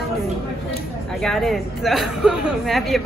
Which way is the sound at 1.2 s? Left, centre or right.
Centre.